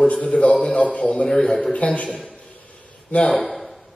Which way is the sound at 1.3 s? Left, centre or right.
Centre.